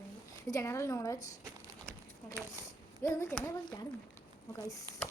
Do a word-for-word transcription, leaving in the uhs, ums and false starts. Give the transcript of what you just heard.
ഇത് general knowledge. Okay, ഇതൊന്ന് general ചാടുന്നു. Okay.